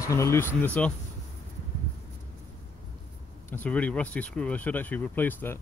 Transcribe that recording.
Just going to loosen this off. That's a really rusty screw. I should actually replace that.